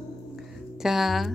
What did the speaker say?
자,